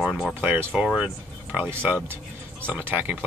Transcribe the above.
And more players forward, probably subbed some attacking